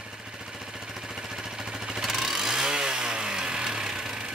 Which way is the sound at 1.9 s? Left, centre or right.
Centre.